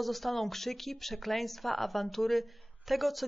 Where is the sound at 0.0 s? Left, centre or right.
Centre.